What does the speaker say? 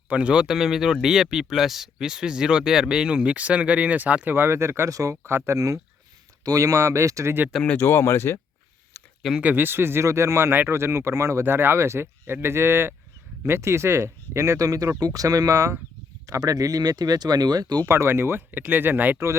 પણ જો તમે મિત્રો ડીએપી પ્લસ 20-20-0-13 બેયનું મિક્સન કરીને સાથે વાવેતર કરશો ખાતરનું, તો એમાં બેસ્ટ રિઝલ્ટ તમને જોવા મળશે. કેમ કે 20-20-0-13માં નાઇટ્રોજનનું પ્રમાણ વધારે આવે છે, એટલે જે મેથી છે એને તો મિત્રો ટૂંક સમયમાં આપણે લીલી મેથી વેચવાની હોય તો ઉપાડવાની હોય, એટલે જે નાઇટ્રોજન.